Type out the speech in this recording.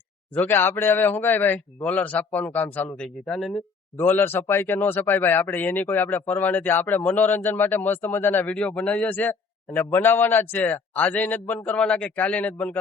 જો કે આપણે હવે શું કહે ભાઈ, ડોલર છાપવાનું કામ ચાલુ થઈ ગયું છે ને. ડોલર છપાય કે ન છપાય ભાઈ, આપણે એની કોઈ આપણે પરવા નથી. આપણે મનોરંજન માટે મસ્ત મજાના વિડીયો બનાવીએ છીએ અને બનાવવાના જ છે. આજે નથી બંધ કરવાના કે કાલે નથી બંધ.